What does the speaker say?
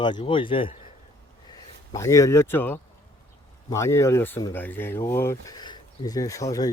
가지고 이제 많이 열렸죠. 많이 열렸습니다. 이제 요거 이제 서서히.